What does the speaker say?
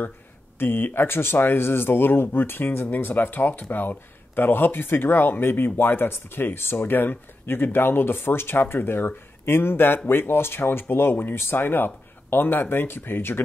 The exercises, the little routines and things that I've talked about that'll help you figure out maybe why that's the case. So again, you could download the first chapter there in that weight loss challenge below. When you sign up on that thank you page, you're going